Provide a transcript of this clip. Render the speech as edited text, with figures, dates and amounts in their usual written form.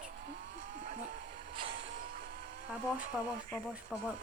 Ne? Baboş baboş baboş baboş.